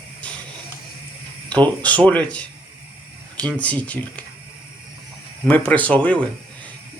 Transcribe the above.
То солять в кінці тільки. Ми присолили.